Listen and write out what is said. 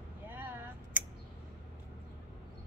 Yeah.